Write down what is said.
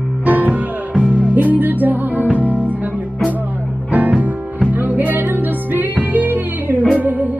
In the dark, I'm getting the spirit.